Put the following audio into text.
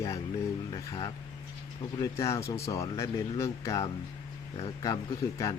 อย่างหนึ่งนะครับ พระพุทธเจ้าทรงสอนและเน้นเรื่องกรรมนะกรรมก็คือการ